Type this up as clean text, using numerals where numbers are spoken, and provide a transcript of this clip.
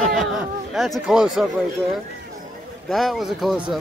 That's a close-up right there. That was a close-up.